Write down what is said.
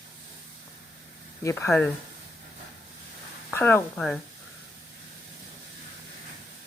이게 발. 팔하고 발.